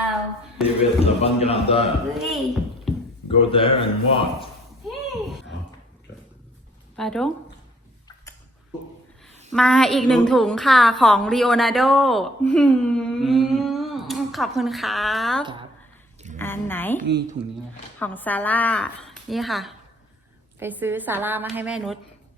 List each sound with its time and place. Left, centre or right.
1.0 s speech: centre
2.1 s a woman's voice: centre
3.2 s speech: centre
6.9 s a woman's voice: centre
9.5 s a woman's voice: centre
17.0 s a woman's voice: right
18.0 s a woman's voice: centre